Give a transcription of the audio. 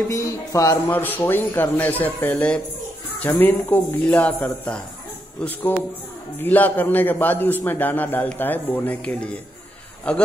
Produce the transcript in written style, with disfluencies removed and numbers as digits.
भी farmer sowing करने से पहले जमीन को गीला करता है, उसको गीला करने के बाद ही उसमें दाना डालता है बोने के लिए। अगर।